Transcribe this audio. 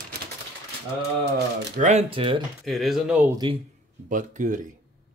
Granted, it is an oldie, but goodie.